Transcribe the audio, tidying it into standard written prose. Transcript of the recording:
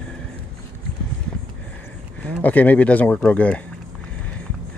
Okay, maybe it doesn't work real good.